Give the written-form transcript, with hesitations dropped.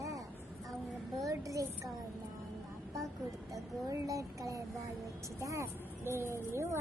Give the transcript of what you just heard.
அவங்க பர்த்டேக்கான அவங்க அப்பா கொடுத்த golden colour ball வச்சு தான் டெய்லியும்.